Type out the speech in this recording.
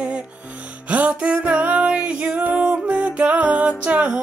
果てない夢が。